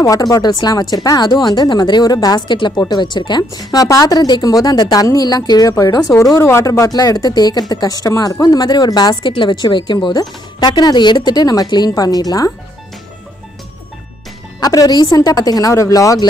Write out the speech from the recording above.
Water பாட்டில்ஸ்லாம் வச்சிருப்பேன். அதுவும் வந்து இந்த மாதிரி ஒரு பேஸ்கெட்டில் போட்டு வச்சிருக்கேன். நம்ம பாத்திரம் தேய்க்கும் போது அந்த தண்ணியெல்லாம் கீழே போயிடும். ஸோ ஒரு ஒரு வாட்டர் பாட்டிலாக எடுத்து தேய்க்கிறதுக்கு கஷ்டமாக இருக்கும். இந்த மாதிரி ஒரு பேஸ்கெட்டில் வச்சு வைக்கும்போது டக்குன்னு அதை எடுத்துட்டு நம்ம க்ளீன் பண்ணிடலாம். அப்புறம் ரீசெண்டாக பார்த்தீங்கன்னா ஒரு vlogல